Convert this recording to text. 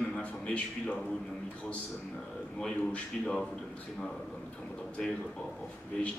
Einfach méi Spiller hunn, e méi groussen Noyau u Spiller, wou den Trainer dann kann adaptéieren par rapport vum Géigner.